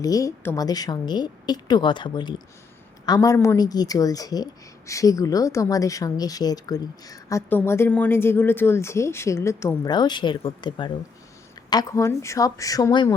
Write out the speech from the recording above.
তোমাদের সঙ্গে একটু কথা বলি, আমার মনে কী চলছে সেগুলো তোমাদের সঙ্গে শেয়ার করি, আর তোমাদের মনে যেগুলো চলছে সেগুলো তোমরাও শেয়ার করতে পারো। এখন সব সময়।